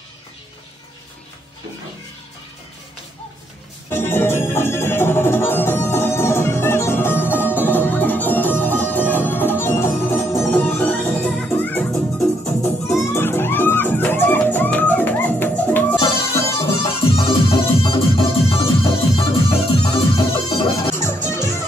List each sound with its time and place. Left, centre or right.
3.9 s music: centre
16.3 s music: left